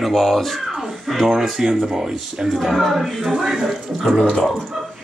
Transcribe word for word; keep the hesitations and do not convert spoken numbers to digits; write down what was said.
Of Oz, Dorothy and the boys and the dog. Her little dog.